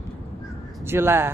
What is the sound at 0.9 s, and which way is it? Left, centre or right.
Speech, centre.